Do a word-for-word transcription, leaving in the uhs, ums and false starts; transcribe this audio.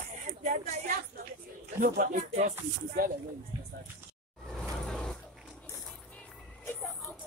No, but it trust me, you get away with.